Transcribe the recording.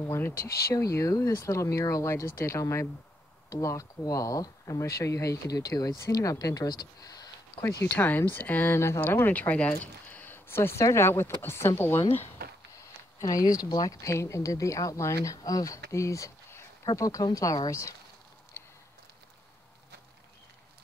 I wanted to show you this little mural I just did on my block wall. I'm going to show you how you can do it too. I'd seen it on Pinterest quite a few times and I thought I want to try that. So I started out with a simple one and I used black paint and did the outline of these purple coneflowers.